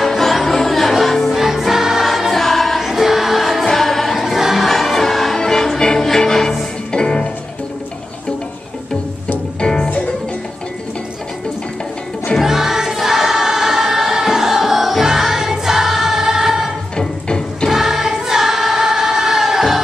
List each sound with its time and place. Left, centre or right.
0.0 s music: centre
4.6 s music: centre; by 7.2 s left
9.6 s music: centre
12.4 s choir: centre
17.6 s choir: centre